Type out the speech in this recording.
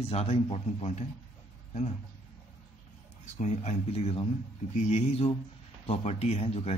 ज़्यादा important point है, है ना। इसको IMP लिख देता हूँ मैं, क्योंकि यही जो प्रॉपर्टी है, जो।